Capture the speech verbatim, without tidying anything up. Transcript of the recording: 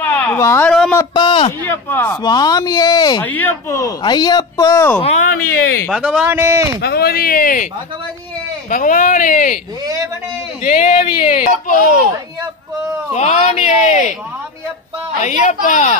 வாரோமப்பா. ஐயப்பா. சுவாமியே. ஐயப்போ. ஐயப்போ. சுவாமியே. பகவானே. பகவதியே. பகவதியே. பகவானே. தேவனே. தேவியே. ஐயப்போ. ஐயப்போ. சுவாமியே. சுவாமியப்பா. ஐயப்பா.